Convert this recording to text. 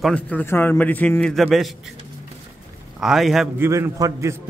Constitutional medicine is the best. I have given for this.